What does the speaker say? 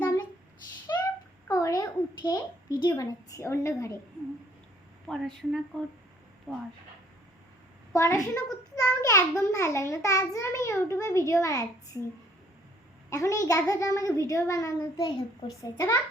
আমরা শেপ করে উঠে ভিডিও বানাচ্ছি অন্য ঘরে। পড়াশোনা কর, পড়। পড়াশোনা করতে তো আমাকে একদম ভালো লাগে না, তার জন্য আমি ইউটিউবে ভিডিও বানাচ্ছি। এখন এই গাধাটা আমাকে ভিডিও বানানোতে হেল্প করছে। যাবা।